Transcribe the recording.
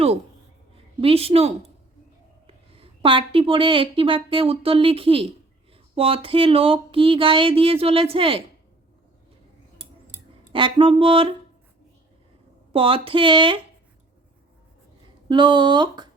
বিষ্ণু। পাঠটি পড়ে একটি বাক্যে উত্তর লিখি। পথে লোক কি গায়ে দিয়ে চলেছে? 1 নম্বর, পথে লোক।